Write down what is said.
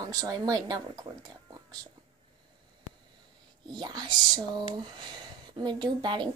so I might not record that long. So yeah, so I'm gonna do batting.